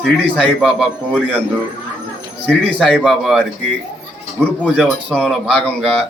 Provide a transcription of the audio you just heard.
షిరిడి సాయిబాబా కోవెల యందు షిరిడి సాయిబాబా వారికి గురు పూజ ఉత్సవంలో భాగంగా.